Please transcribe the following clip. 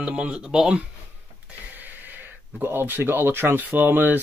Random ones at the bottom. We've got obviously got all the Transformers.